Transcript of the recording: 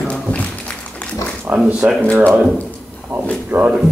I'm the seconder. I'll withdraw it.